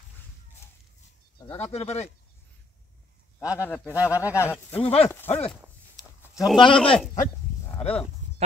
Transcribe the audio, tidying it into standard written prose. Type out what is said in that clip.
का करते रे? का कर रहे? पेशाब कर रहे, का कर? तुम भाई, हट। संभालो तो। हट। अरे।